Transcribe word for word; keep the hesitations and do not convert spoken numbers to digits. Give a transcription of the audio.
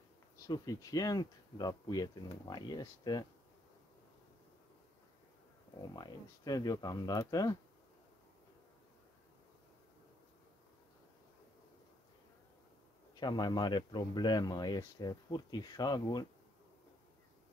Suficient, dar puiet nu mai este. O mai este deocamdată. Cea mai mare problemă este furtișagul.